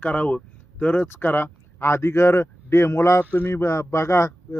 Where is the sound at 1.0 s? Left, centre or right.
Left.